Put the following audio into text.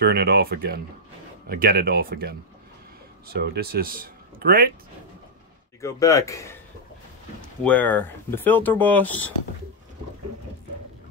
Turn it off again, get it off again. So this is great. You go back where the filter was.